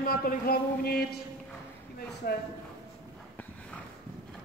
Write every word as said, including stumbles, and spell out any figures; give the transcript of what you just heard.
Má tolik hlavu uvnitř. Dívej se.